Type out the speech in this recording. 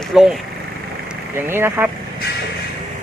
ลง อย่างนี้นะครับ